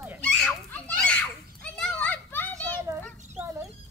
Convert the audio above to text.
I know, I'm burning. Shiloh, Shiloh.